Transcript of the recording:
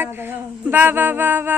বাহ বাহ বাহ।